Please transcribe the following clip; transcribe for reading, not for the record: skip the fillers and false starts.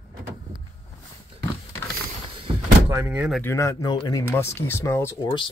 Climbing in, I do not know any musky smells or